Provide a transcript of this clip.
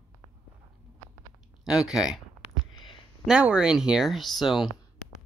Okay. Now we're in here, so.